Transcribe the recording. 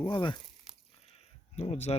Ну от зараз.